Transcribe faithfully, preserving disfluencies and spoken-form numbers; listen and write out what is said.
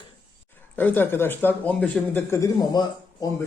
Evet arkadaşlar, on beş yirmi dakika dedim ama on beş.